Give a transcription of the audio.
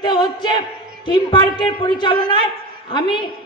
হচ্ছে থিম পার্কের পরিচালনায়। আমি